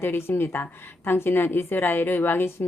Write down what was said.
아들이십니다. 당신은 이스라엘의 왕이십니다.